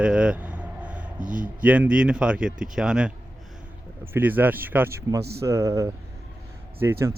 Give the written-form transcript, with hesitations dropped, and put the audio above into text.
Yendiğini fark ettik. Yani filizler çıkar çıkmaz zeytin.